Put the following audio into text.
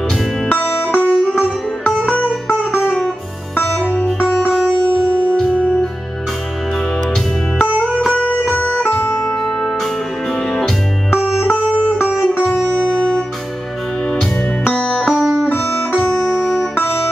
(no speech)